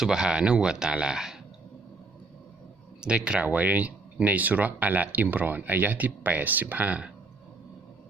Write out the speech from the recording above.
ซุบฮานะฮูวะตะอาลา ได้กล่าวไว้ในสุเราะห์อาลาอิมรอนอายะห์ที่ 85